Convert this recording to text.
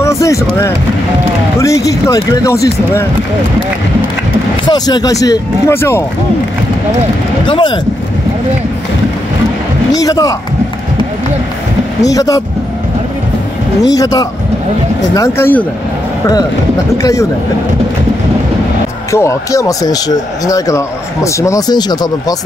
田選手とかね、フリーキックとか決めてほしいですよね。さあ試合開始いきましょう。頑張れ新潟、新潟、新潟。何回言うねん。何回言うねん。今日は秋山選手いないから、まあ、島田選手が多分パス。